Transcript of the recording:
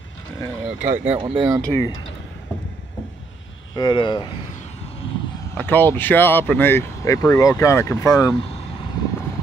Tighten that one down too. But I called the shop and they pretty well kind of confirmed.